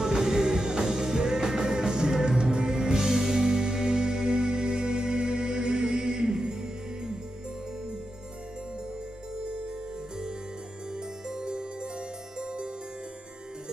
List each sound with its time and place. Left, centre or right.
0.0 s music: right
11.0 s music: right